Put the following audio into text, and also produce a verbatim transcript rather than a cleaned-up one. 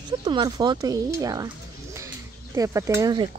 Tomar foto y ya va. Para tener recuerdo.